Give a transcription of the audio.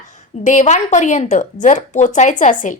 देवांपर्यंत जर पोचायचं असेल.